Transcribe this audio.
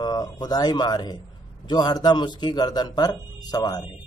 खुदाई मार है, जो हरदम उसकी गर्दन पर सवार है।